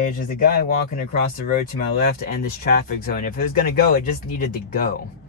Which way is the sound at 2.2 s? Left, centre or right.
Left.